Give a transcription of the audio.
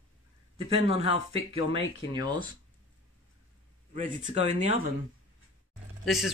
Depending on how thick you're making yours. Ready to go in the oven. This is